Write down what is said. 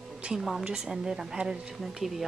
Teen Mom just ended. I'm headed to the TV.